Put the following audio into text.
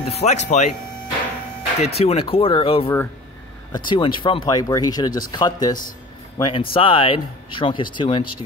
The Flexpipe did 2 1/4 over a 2-inch front pipe where he should have just cut this, went inside, shrunk his 2-inch to